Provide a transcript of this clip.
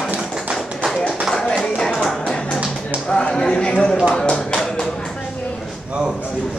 Đi nhanh hơn được rồi.